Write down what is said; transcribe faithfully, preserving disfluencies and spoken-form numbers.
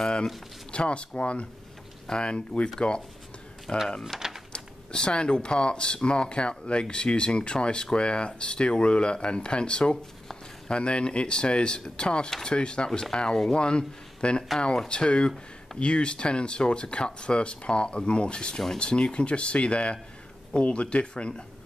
Um, task one, and we've got um, sandal parts, mark out legs using tri-square, steel ruler and pencil. And then it says task two, so that was hour one. Then hour two, use tenon saw to cut first part of mortise joints. And you can just see there all the different